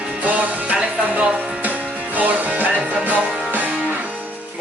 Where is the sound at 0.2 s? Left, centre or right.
Right.